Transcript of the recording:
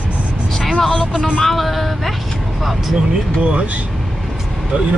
Zijn we al op een normale weg of wat? Nog niet, boys.